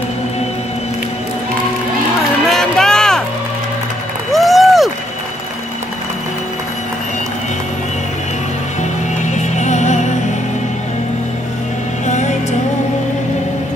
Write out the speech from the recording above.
Come on, Amanda! Woo! I don't.